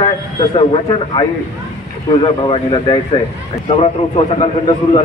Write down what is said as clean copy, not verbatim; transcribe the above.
तसं वचन आई तुळजाभवानीला द्यायचंय. नवरात्र उत्सवाचा कालखंड सुरू झाला.